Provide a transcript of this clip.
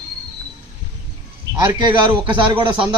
RK గారు ఒక్కసారి కూడా.